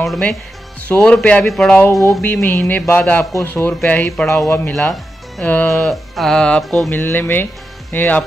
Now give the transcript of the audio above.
में 100 रुपया भी पड़ा हो वो भी महीने बाद आपको 100 रुपया ही पड़ा हुआ मिला, आपको मिलने में।